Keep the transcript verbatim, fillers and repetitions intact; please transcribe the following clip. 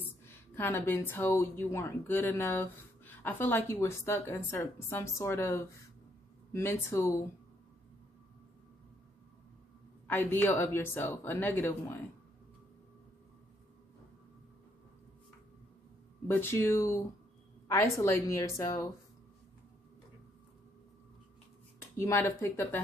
Kind of been told you weren't good enough. I feel like you were stuck in some sort of mental idea of yourself, a negative one. But you isolating yourself, you might have picked up the